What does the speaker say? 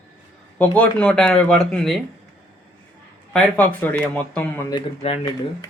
ఒక్కోటి 180 పడుతుంది. Fire pox వాడి మొత్తం మన దగ్గర బ్రాండెడ్.